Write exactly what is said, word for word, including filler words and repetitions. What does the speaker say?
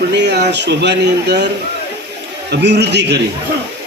ની આ શોભાની અંદર અભિવૃદ્ધિ કરી.